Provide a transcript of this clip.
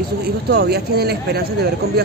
Y sus hijos todavía tienen la esperanza de ver con vida.